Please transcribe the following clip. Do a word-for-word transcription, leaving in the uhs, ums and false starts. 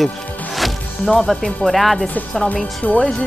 Nova temporada, excepcionalmente hoje.